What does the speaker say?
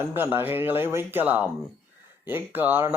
தங்க நகைகளை வைக்கலாம். எக்காரணம்.